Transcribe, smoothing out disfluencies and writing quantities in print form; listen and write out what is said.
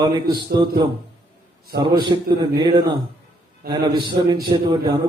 నీకు స్తోత్రం. సర్వశక్తుని నీడన ఆయన విశ్రమించేటువంటి.